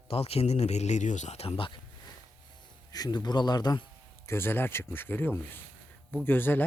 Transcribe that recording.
Dal kendini belli ediyor zaten bak. Şimdi buralardan gözeler çıkmış, görüyor muyuz? Bu gözeler.